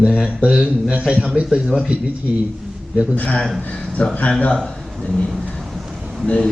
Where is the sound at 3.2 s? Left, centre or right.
Left.